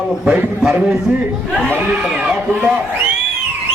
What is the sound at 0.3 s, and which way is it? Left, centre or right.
Speech, centre.